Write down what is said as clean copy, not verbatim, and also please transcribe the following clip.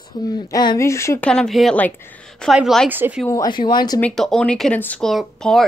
And we should kind of hit like 5 likes if you want to make the Onikidden score part.